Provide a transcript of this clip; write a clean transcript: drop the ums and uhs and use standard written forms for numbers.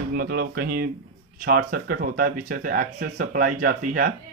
मतलब कहीं short circuit होता है, पीछे से एक्सेस सप्लाई जाती है।